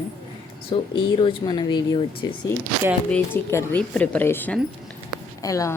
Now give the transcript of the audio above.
So ఈరోజు మన video వచ్చేసి cabbage curry preparation ఎలా.